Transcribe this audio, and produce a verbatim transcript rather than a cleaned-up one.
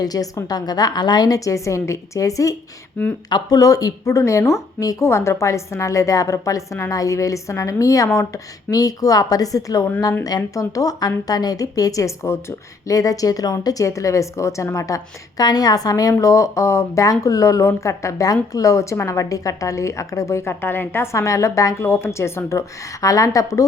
చేసుకుంటాం కదా, అలా అయినా చేసేయండి. చేసి అప్పులో ఇప్పుడు నేను మీకు వంద రూపాయలు ఇస్తున్నాను, లేదా యాభై రూపాయలు ఇస్తున్నాను, ఐదు వేలు ఇస్తున్నాను, మీ అమౌంట్ మీకు ఆ పరిస్థితిలో ఉన్న ఎంత ఉందో అంత అనేది పే చేసుకోవచ్చు, లేదా చేతిలో ఉంటే చేతిలో వేసుకోవచ్చు అనమాట. కానీ ఆ సమయంలో బ్యాంకుల్లో లోన్ కట్ట బ్యాంకుల్లో వచ్చి మన వడ్డీ కట్టాలి, అక్కడికి పోయి కట్టాలి అంటే ఆ సమయంలో బ్యాంకులో ఓపెన్ చేస్తుంటారు. అలాంటప్పుడు.